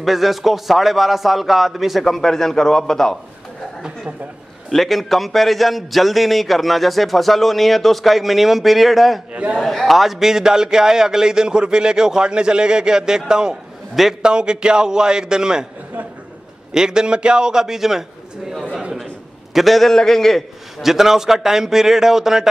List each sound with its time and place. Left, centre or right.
0.0 s a man's voice: centre
2.0 s a man's voice: centre
4.6 s a man's voice: centre
9.3 s a man's voice: right
9.6 s a man's voice: centre
16.7 s a man's voice: centre
19.5 s a man's voice: centre
19.9 s a man's voice: centre
20.8 s a man's voice: centre